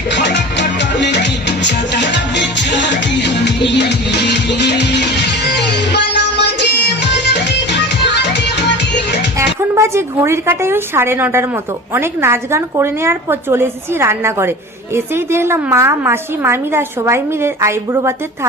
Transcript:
এখন বাজে ঘড়ির কাঁটায় ওই 9:30টার মতো। অনেক নাচ গান করে নেওয়ার পর চলে এসেছি রান্নাঘরে। এসেই দেখলাম মা, মাসি, মামিরা সবাই মিলে আইবুড়ো ভাতের।